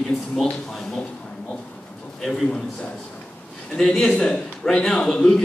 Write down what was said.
Begins to multiply and multiply and multiply until everyone is satisfied. And the idea is that right now, what Luke